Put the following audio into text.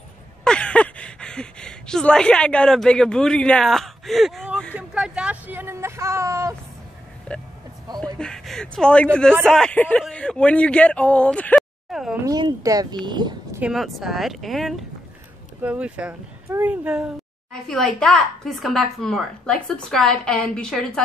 She's like, I got a bigger booty now. Oh, Kim Kardashian in the house. It's falling. It's falling to the side when you get old. So me and Devi came outside and look what we found. A rainbow. If you like that, please come back for more. Like, subscribe, and be sure to touch